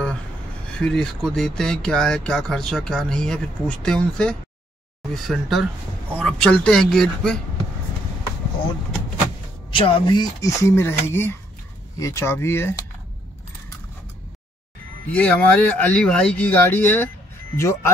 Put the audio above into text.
फिर इसको देते हैं क्या है, क्या खर्चा क्या नहीं है, फिर पूछते हैं उनसे सर्विस सेंटर। और अब चलते हैं गेट पे, और चाबी इसी में रहेगी, ये चाबी है। ये हमारे अली भाई की गाड़ी है जो।